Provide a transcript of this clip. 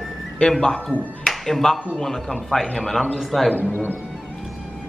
M'Baku. M'Baku wanna come fight him, and I'm just like,